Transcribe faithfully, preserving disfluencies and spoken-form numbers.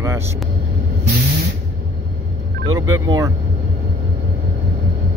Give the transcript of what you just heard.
Last. A little bit more.